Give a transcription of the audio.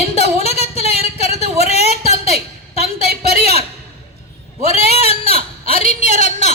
இந்த உலகத்துல இருக்கிறது ஒரே தந்தை, தந்தை பெரியார். ஒரே அண்ணா, அறிஞர் அண்ணா.